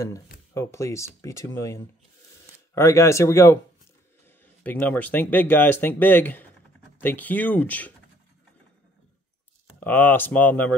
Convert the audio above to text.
Oh, please, be 2 million. All right, guys, here we go. Big numbers. Think big, guys. Think big. Think huge. Ah, small number.